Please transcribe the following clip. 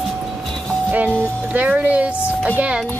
And there it is again.